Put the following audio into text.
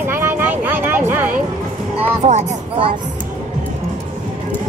9 9 9 9 9 9. 4 X. 4 X.